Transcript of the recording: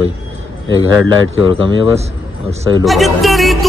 एक हेडलाइट की और कमी है बस, और सही लुक आ रहा है।